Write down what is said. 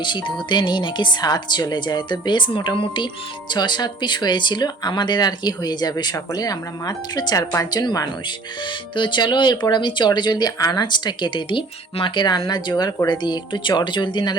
বেশি ধুতে নেই, নাকি স্বাদ চলে যায়। তো বেশ মোটামুটি 6-7 পিস হয়েছিল আমাদের, আর কি হয়ে যাবে সকলের, আমরা মাত্র 4-5 জন মানুষ। তো চলো এরপর আমি চটজলদি আনাজটা কেটে দিই, মাকে রান্নার জোগাড় করে দিই একটু চটজলদি, নাহলে।